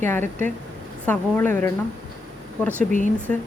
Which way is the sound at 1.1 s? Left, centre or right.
Centre.